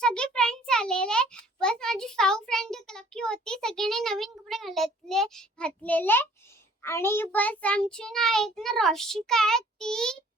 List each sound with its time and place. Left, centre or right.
0.0 s a child's voice: centre
6.8 s child singing: centre